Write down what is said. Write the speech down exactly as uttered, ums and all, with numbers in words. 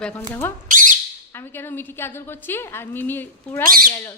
এখন দেখো আমি কেন মিঠিকে আদর করছি আর মিমি পুরা গেল।